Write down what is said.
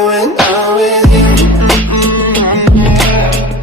When I'm with you.